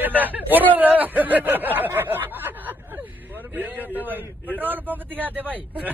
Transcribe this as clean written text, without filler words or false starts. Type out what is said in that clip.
Petrol pump दिखा दे भाई।